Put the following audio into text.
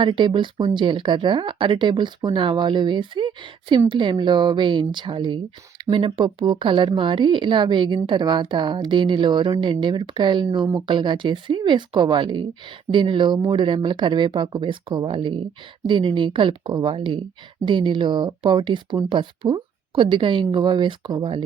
అర table spoon జీలకర్ర, అర టేబుల్ స్పూన్ ఆవాలు వేసి సిమ్ ఫ్లేమ్లో వేయించాలి. మినపప్పు కలర్ మారి ఇలా వేగిన తర్వాత దీనిలో 2 ఎండుమిరపకాయలను ముక్కలుగా చేసి వేసుకోవాలి. దీనిలో 3 రెమ్మల కరివేపాకు వేసుకోవాలి. దీనిని కలుపుకోవాలి. దీనిలో పావు టీ స్పూన్ పసుపు, కొద్దిగా ఇంగువ వేసుకోవాలి.